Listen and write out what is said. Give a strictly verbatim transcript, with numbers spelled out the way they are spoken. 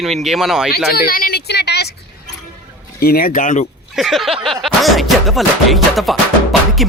వీనికి ఏమన్నా ఇట్లాంటి మంచిగా ఉందా నేను ఇచ్చిన టాస్క్? ఈయన గాండు. ఎదవలకే ఎదవ పనికి.